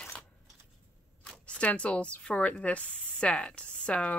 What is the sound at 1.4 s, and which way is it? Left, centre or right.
Speech, centre.